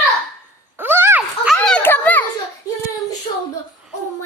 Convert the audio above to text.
Var. Evet, kapı. Arkadaşlar yemeğim bir şey oldu. Oh.